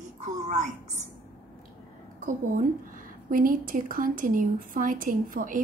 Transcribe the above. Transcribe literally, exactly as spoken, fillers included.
Equal rights. Câu bốn. We need to continue fighting for.